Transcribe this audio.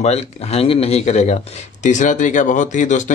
Mobile hang नहीं करेगा। तीसरा तरीका बहुत ही दोस्तों।